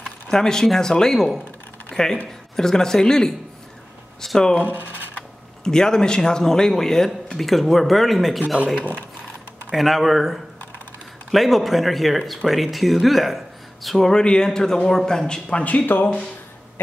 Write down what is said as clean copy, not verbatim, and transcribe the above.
That machine has a label, okay, that is going to say Lily. So the other machine has no label yet because we're barely making that label. And our label printer here is ready to do that. So we already entered the word Panchito.